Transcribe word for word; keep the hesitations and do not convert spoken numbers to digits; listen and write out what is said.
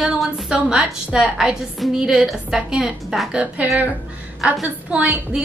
Other ones so much that I just needed a second backup pair at this point. These